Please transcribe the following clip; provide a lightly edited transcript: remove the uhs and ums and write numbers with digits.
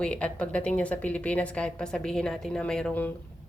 At pagdating niya sa Pilipinas, kahit pa sabihin natin na mayroong